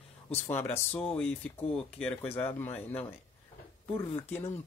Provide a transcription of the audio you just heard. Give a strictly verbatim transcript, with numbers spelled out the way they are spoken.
Os fãs abraçou e ficou que era coisado, mas não é. Porque não.